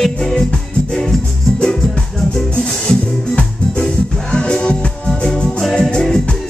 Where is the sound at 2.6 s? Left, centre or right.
Centre.